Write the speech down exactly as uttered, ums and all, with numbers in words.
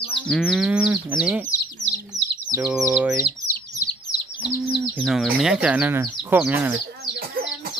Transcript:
อืมอันนี้ โดย พี่น้องเอ้ยมันยังจะนั่นน่ะคอกยังอะนะ